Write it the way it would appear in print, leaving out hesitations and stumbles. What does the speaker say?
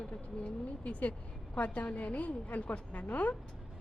వచ్చినాయి అన్నీ తీసే కొద్దాంలే అని అనుకుంటున్నాను.